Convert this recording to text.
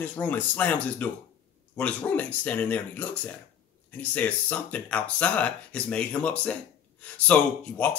His room and slams his door. Well, his roommate's standing there and he looks at him and he says something outside has made him upset. So he walks